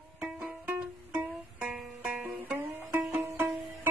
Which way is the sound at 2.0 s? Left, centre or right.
Right.